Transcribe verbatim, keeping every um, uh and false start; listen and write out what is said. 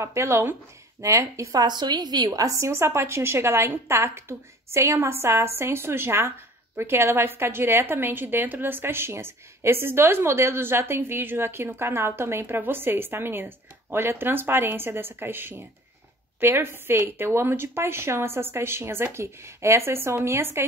Papelão, né? E faço o envio. Assim o sapatinho chega lá intacto, sem amassar, sem sujar, porque ela vai ficar diretamente dentro das caixinhas. Esses dois modelos já tem vídeo aqui no canal também pra vocês, tá, meninas? Olha a transparência dessa caixinha. Perfeita, eu amo de paixão essas caixinhas aqui. Essas são minhas caixinhas.